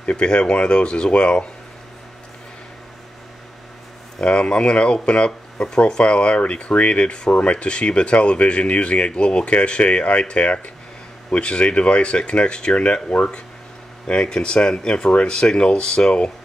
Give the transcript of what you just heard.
if you have one of those as well. I'm going to open up a profile I already created for my Toshiba television using a Global Cache iTach, which is a device that connects to your network and can send infrared signals. So